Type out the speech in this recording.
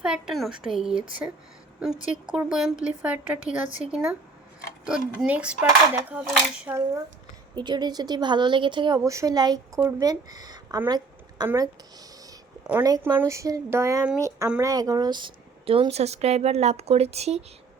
অ্যাম্পলিফায়ারটা নষ্ট হয়ে গিয়েছে, আমি চেক করবো অ্যাম্পলিফায়ারটা ঠিক আছে কি না। তো নেক্সট পার্টে দেখা হবে ইনশাল্লাহ। ভিডিওটি যদি ভালো লেগে থাকে অবশ্যই লাইক করবেন। আমরা আমরা অনেক মানুষের দয়া আমরা 11 জন সাবস্ক্রাইবার লাভ করেছি।